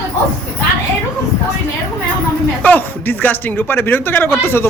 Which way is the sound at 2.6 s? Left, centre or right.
Left.